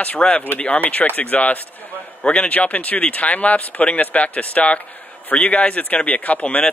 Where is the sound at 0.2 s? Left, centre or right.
Left.